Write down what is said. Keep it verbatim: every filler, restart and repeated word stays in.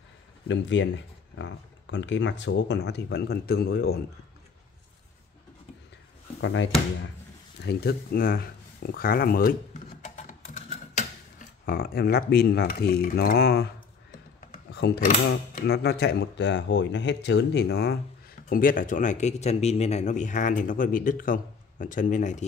Đường viền này. Đó. Còn cái mặt số của nó thì vẫn còn tương đối ổn. Con này thì hình thức cũng khá là mới. Đó, em lắp pin vào thì nó không thấy nó nó nó chạy một hồi nó hết trớn thì nó không biết ở chỗ này cái, cái chân pin bên này nó bị han thì nó có bị đứt không, còn chân bên này thì.